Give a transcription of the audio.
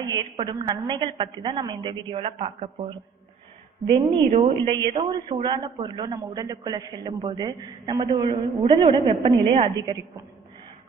ஏற்படும் நன்மைகள் பற்றி தான் நம்ம இந்த வீடியோவில் பார்க்க போகிறோம். வெந்நீரோ இல்லை ஏதோ ஒரு சூடான பொருளோ நம்ம உடலுக்குள்ளே செல்லும்போது நமது உடலோட வெப்பநிலை அதிகரிக்கும்.